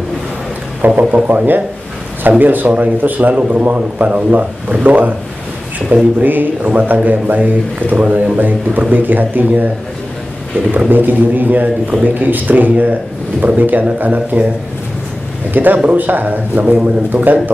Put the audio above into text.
Pokok-pokoknya sambil seorang itu selalu bermohon kepada Allah, berdoa supaya diberi rumah tangga yang baik, keturunan yang baik, diperbaiki hatinya, ya, diperbaiki dirinya, diperbaiki istrinya, diperbaiki anak-anaknya. Ya, kita berusaha, namanya menentukan.